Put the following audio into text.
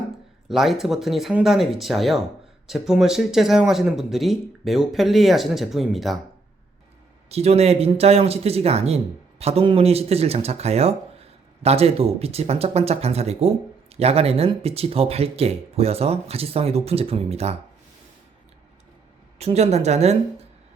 라이트 버튼이 상단에 위치하여 제품을 실제 사용하시는 분들이 매우 편리해하시는 제품입니다. 기존의 민자형 시트지가 아닌 바독무늬 시트지를 장착하여 낮에도 빛이 반짝반짝 반사되고 야간에는 빛이 더 밝게 보여서 가시성이 높은 제품입니다. 충전 단자는